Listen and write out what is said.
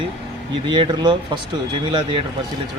ఈ థియేటర్లో first Jamila theatre పరిశీలించడం.